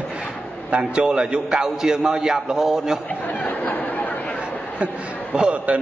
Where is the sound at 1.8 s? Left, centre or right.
Centre.